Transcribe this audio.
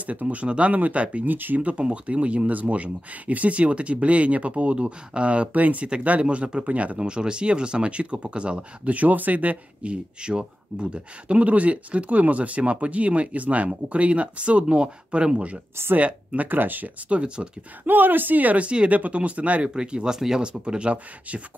Тому що на даному етапі нічим допомогти ми їм не зможемо. І всі ці от ці блеяння по поводу пенсій і так далі можна припиняти, тому що Росія вже сама чітко показала, до чого все йде і що буде. Тому, друзі, слідкуємо за всіма подіями і знаємо, Україна все одно переможе. Все на краще, 100%. Ну а Росія йде по тому сценарію, про який, власне, я вас попереджав ще в